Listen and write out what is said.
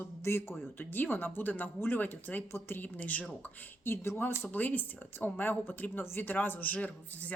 Дикою. Тоді вона буде нагулювати оцей потрібний жирок. І друга особливість: омегу потрібно відразу жир взяти.